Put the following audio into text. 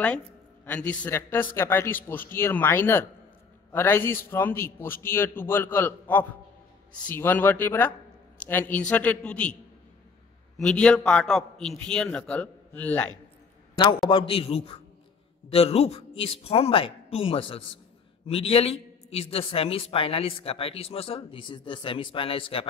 Line, and this rectus capitis posterior minor arises from the posterior tubercle of C1 vertebra and inserted to the medial part of inferior nuchal line. Now about the roof. The roof is formed by two muscles. Medially is the semispinalis capitis muscle. This is the semispinalis capitis.